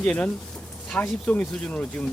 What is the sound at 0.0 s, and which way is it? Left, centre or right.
Speech, left.